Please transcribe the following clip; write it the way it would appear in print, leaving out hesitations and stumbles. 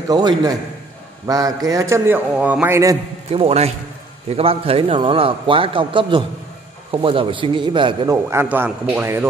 Cấu hình này và cái chất liệu may lên cái bộ này thì các bác thấy là nó là quá cao cấp rồi, không bao giờ phải suy nghĩ về cái độ an toàn của bộ này nữa rồi.